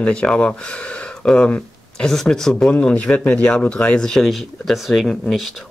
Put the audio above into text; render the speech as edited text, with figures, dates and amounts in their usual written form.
Nicht, aber es ist mir zu bunt und ich werde mir Diablo 3 sicherlich deswegen nicht